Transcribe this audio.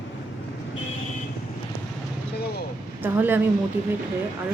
তাহলে আমি মোটিভেট হয়ে আরও।